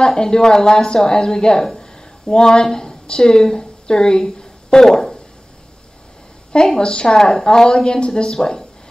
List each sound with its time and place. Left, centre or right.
0.0 s a woman's voice: centre
6.8 s a woman's voice: left